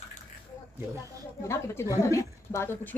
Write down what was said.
ये ना आपके बच्चे दुआ कर रहे हैं, बात और कुछ।